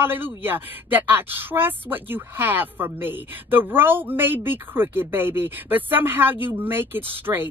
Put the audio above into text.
Hallelujah, that I trust what you have for me. The road may be crooked, baby, but somehow you make it straight.